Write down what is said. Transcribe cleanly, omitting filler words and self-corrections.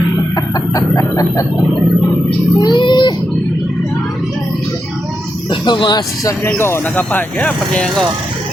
Mga sasakyan ko, nakapark. Kaya, parkingan ko.